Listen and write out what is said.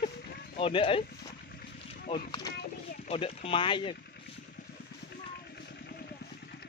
អូនេះអីអូអ្នកថ្មៃ។